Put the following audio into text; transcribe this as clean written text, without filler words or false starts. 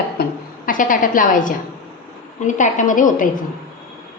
पण अशा ताटात लावायच्या आणि ताटामध्ये ओतायचं.